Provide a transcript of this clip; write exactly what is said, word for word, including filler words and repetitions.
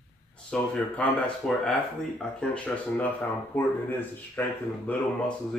So if you're a combat sport athlete, I can't stress enough how important it is to strengthen the little muscles.